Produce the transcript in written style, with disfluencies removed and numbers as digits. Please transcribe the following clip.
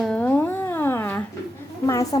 มาส